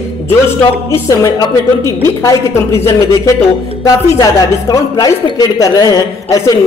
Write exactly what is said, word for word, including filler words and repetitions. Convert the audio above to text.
जो स्टॉक इस समय अपने twenty week high के कंपैरिजन में देखें तो काफी ज्यादा डिस्काउंट प्राइस पे ट्रेड कर रहे हैं। ऐसे।